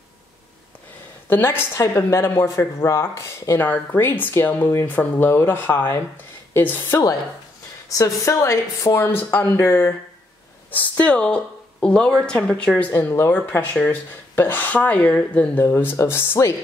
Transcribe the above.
The next type of metamorphic rock in our grade scale, moving from low to high, is phyllite. So phyllite forms under still lower temperatures and lower pressures, but higher than those of slate.